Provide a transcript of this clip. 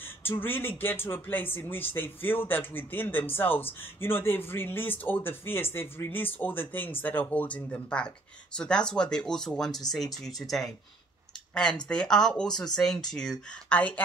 To really get to a place in which they feel that within themselves, you know, they've released all the fears, they've released all the things that are holding them back. So that's what they also want to say to you today. And they are also saying to you, I